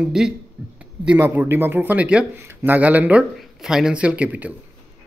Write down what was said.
D, Dimapur. ডিমাপুৰখন এতিয়া নাগালেণ্ডৰ financial capital.